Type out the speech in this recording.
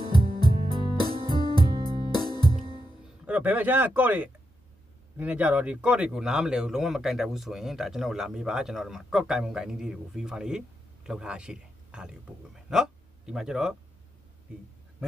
အဲ့တော့ဘယ်ဘက်ခြမ်းကကော့တွေနည်းနည်းကြတော့ဒီကော့တွေကိုနားမလဲဘူးလုံးဝမကင်တတ်ဘူးဆိုရင်ဒါကျွန်တော်လာမေးပါ။ကျွန်တော်ဒီမှာကော့ကင်ပုံကင်နည်းလေးတွေကို view file လေးလောက်ထားရှိတယ်။အားလေးကိုပို့ပေးမယ်နော်။ဒီမှာကျတော့ဒီ